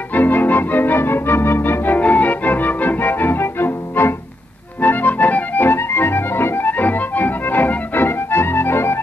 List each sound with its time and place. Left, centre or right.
0.1 s organ: left
4.8 s music: left